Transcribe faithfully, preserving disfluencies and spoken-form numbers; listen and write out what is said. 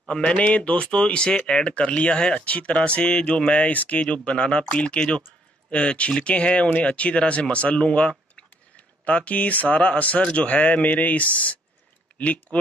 अब मैंने दोस्तों इसे ऐड कर लिया है अच्छी तरह से। जो मैं इसके जो बनाना पील के जो छिलके हैं उन्हें अच्छी तरह से मसल लूँगा ताकि सारा असर जो है मेरे इस लिक्विड।